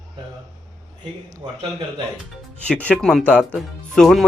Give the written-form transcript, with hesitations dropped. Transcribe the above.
हे वाटचाल करत आहे. शिक्षक म्हणतात, सोहन.